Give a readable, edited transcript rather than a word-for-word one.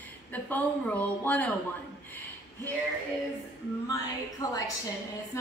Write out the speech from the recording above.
The Foam Roll 101. Here is my collection, and it's not